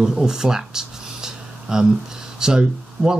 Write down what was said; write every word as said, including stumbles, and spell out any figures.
or, or flat. Um, so what